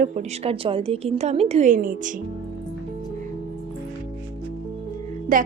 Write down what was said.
পরিষ্কার জল দিয়ে কিন্তু আমি ধুয়ে নিয়েছি। দেখো।